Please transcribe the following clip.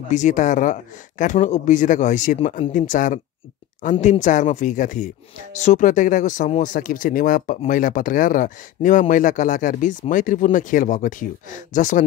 विजेता र काठमाडौँ उपविजेताको हैसियतमा अन्तिम चारमा पुगेका थिए। सो प्रतियोगिताको समूह सकिएपछि नेवाः महिला पत्रकार र नेवाः महिला कलाकार बीच मैत्रीपूर्ण खेल भएको थियो, जसमा।